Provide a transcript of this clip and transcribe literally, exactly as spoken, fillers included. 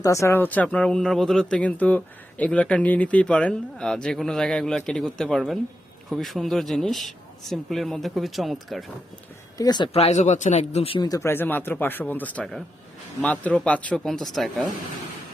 তাছাড়া হচ্ছে আপনারা উন্নার বদলতে কিন্তু এগুলো একটা নিয়ে নিতেই পারেন, যে কোনো জায়গায় এগুলো ক্যারি করতে পারবেন। খুবই সুন্দর জিনিস, সিম্পলের মধ্যে খুবই চমৎকার, ঠিক আছে। প্রাইসও পাচ্ছেন একদম সীমিত প্রাইসে, মাত্র পাঁচশো পঞ্চাশ টাকা, মাত্র পাঁচশো পঞ্চাশ টাকা।